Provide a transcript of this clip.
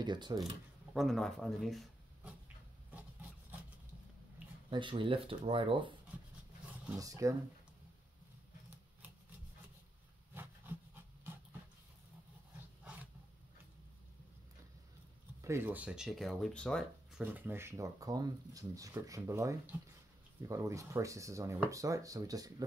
Bigger too. Run the knife underneath. Make sure we lift it right off from the skin. Please also check our website, freedomfromation.com. It's in the description below. We've got all these processes on our website. So we just lift